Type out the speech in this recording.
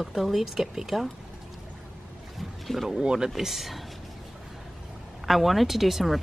Look, the leaves get bigger. I've got to water this. I wanted to do some